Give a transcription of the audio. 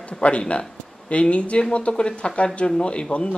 পারি না। এই নিজের মতো করে থাকার জন্য এই বন্ধন।